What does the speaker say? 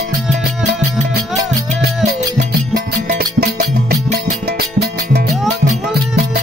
(no speech)